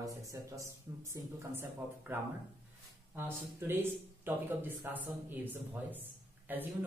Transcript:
Etc. Simple concept of grammar. So today's topic of discussion is voice. As you know,